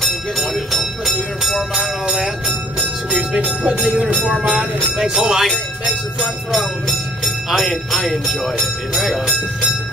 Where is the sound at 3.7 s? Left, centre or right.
Centre.